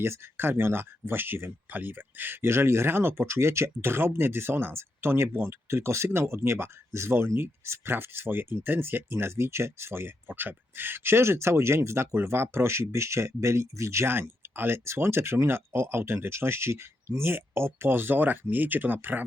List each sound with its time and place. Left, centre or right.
0.0 s speech: right